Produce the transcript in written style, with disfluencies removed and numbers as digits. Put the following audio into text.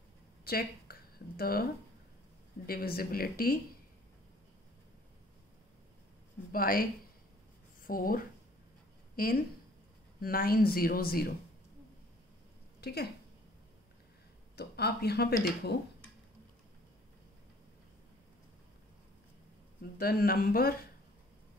Check the divisibility by 4 in 900। ठीक है, तो आप यहाँ पे देखो, the number